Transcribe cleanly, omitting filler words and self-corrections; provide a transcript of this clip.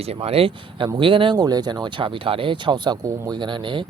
ချင်ပါတယ်။မွေးဂဏန်းကိုလည်းကျွန်တော်ချပေးထားတယ်69မွေးဂဏန်းနဲ့။